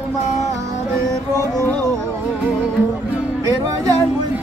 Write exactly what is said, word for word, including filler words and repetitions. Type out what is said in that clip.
Alma de robot, pero hay algo en